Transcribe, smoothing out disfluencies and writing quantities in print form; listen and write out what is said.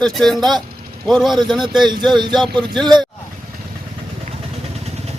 ದೃಷ್ಟಿಯಿಂದ ಕೋರ್ವಾರ ಜನತೆ ವಿಜಯಪುರ ಜಿಲ್ಲೆ.